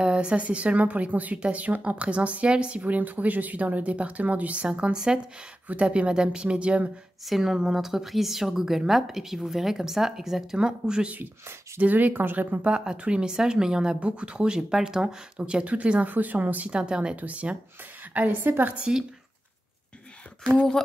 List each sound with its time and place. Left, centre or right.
0.0 s speech: right
7.2 s a woman's voice: centre
11.8 s speech: right
12.7 s a woman's voice: centre
15.3 s speech: right
16.7 s speech: centre
20.5 s speech: centre